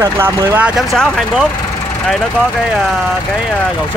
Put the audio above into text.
Thật là 13.6 24. Đây nó có cái gầu.